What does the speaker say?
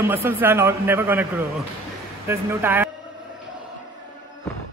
Muscles are never gonna grow. There's no time.